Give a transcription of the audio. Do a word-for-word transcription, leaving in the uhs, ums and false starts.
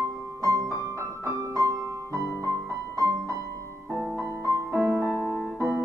(no speech)